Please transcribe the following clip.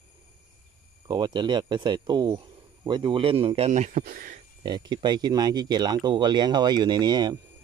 ก็ว่าจะเรียกไปใส่ตู้ไว้ดูเล่นเหมือนกันนะครับ แต่คิดไปคิดมาขี้เกียจล้างตู้ก็เลี้ยงเขาไว้อยู่ในนี้ครับ